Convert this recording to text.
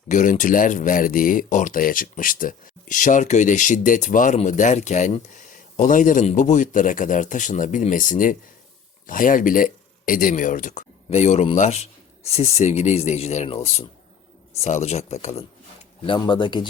Görüntüler verdiği ortaya çıkmıştı. Şarköy'de şiddet var mı derken olayların bu boyutlara kadar taşınabilmesini hayal bile edemiyorduk. Ve yorumlar siz sevgili izleyicilerin olsun. Sağlıcakla kalın. Lambadaki.